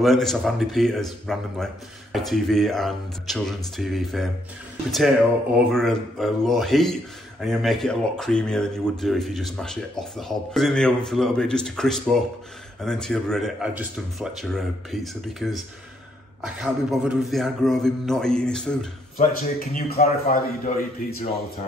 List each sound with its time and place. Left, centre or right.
0.0 s speech: centre
19.1 s a man's voice: left